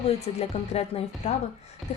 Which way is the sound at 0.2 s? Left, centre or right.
Left.